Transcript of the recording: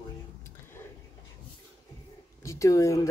You're doing.